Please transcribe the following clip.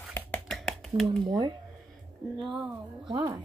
You want more? No. Why?